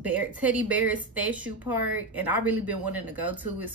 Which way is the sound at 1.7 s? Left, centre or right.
Right.